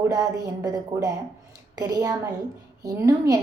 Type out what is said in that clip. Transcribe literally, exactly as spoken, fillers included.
கூடாது என்பது கூட தெரியாமல் இன்னும் என்.